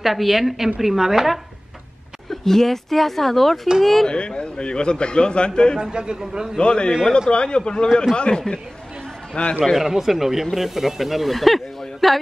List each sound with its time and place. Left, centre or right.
0.0 s speech: centre
2.2 s speech: centre
4.1 s a man's voice: left
5.8 s a man's voice: right
6.6 s a man's voice: left
9.8 s speech: centre